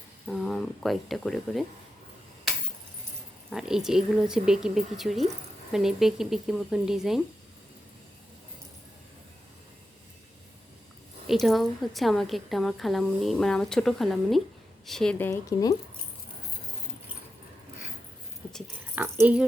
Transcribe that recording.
কয়েকটা করে করে। আর এই যে এগুলো হচ্ছে বেকি বেকি চুড়ি, মানে বেকি বেকি মতন ডিজাইন। এটাও হচ্ছে আমাকে একটা আমার খালামুনি, মানে আমার ছোটো খালামুনি, সে দেয় কিনে। এই।